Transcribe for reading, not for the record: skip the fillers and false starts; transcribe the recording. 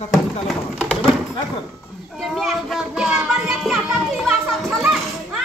निकालो बाहर। एक्शन। के बढ़िया टटीबा सब छलै।